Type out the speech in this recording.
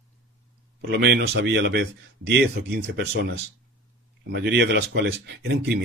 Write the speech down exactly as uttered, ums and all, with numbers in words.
Por lo menos había a la vez diez o quince personas, la mayoría de las cuales eran criminales.